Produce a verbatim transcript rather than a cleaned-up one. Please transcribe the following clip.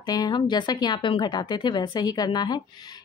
हैं हम, जैसा कि यहाँ पे हम घटाते थे वैसे ही करना है।